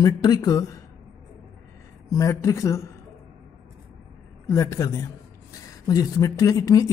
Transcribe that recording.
Symmetric matrix late کردے ہاں جی۔ Symmetric، it mean.